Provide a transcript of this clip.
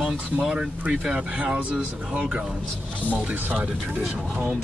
Amongst modern prefab houses and hogans, the multi-sided traditional home